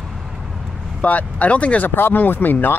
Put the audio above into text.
But I don't think there's a problem with me not